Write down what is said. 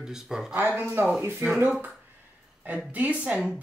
This part. I don't know. If you look at this and